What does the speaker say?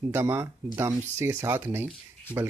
दमा दम से साथ नहीं बल्कि।